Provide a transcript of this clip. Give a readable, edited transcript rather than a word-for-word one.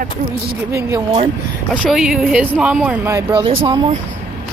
After we just get warm, I'll show you his lawnmower and my brother's lawnmower.